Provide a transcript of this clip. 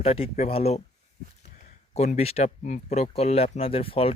টিকবে ভালো, কোন বিষটা প্রয়োগ করলে আপনাদের ফল।